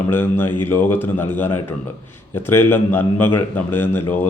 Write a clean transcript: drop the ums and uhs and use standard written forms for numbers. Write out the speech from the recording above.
നമ്മളിൽ നിന്ന് ഈ ലോകത്തിന് നൽകാനായിട്ടുണ്ട്. എത്രയെല്ലാം നന്മകൾ നമ്മളിൽ നിന്ന് ലോക.